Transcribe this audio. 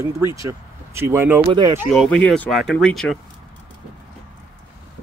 Reach her. She went over there. She over here so I can reach her.